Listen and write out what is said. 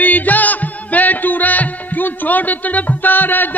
जा बेटू रे, क्यों छोड़ तड़पता रह।